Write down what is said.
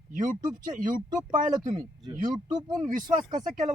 YouTube पाहिलं तुम्ही, युट्यूबहून विश्वास कसा केला?